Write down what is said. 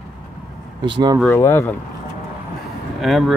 Is number 11. Amber.